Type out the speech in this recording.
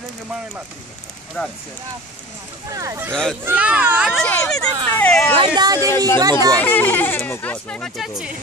Domani mattina. Grazie. Grazie. Guardatemi, siamo quasi, siamo quasi, un momento.